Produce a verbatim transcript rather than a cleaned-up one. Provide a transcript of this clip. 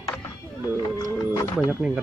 Aduh, banyak nih.